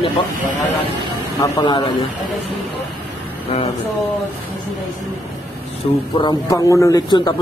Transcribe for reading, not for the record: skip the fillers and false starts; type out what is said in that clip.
Niya po? Pangalan. Ang pangalan niya. Sobrang bango ng lechon tapos.